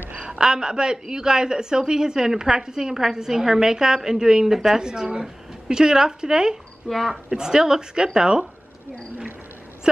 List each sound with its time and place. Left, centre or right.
0.4 s a woman's voice: right
6.9 s speech: centre
7.2 s a woman's voice: right